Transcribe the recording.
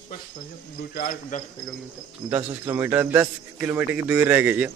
बस भैया 2-4 10 kilometre. 10 kilometre, 10 kilometre की दूरी रह गई है।